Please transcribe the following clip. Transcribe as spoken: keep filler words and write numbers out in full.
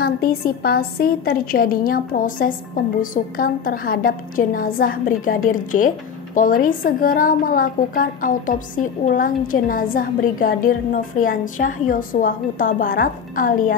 Mengantisipasi terjadinya proses pembusukan terhadap jenazah Brigadir J, Polri segera melakukan autopsi ulang jenazah Brigadir Nofriansyah Yosua Hutabarat alias.